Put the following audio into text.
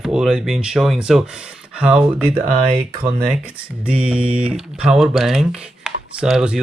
Already been showing. So how did I connect the power bank? So I was